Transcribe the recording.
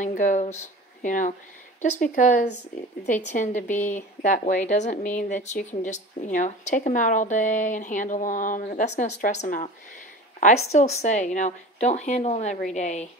Flamingos, you know, just because they tend to be that way doesn't mean that you can just, you know, take them out all day and handle them. That's going to stress them out. I still say, you know, don't handle them every day.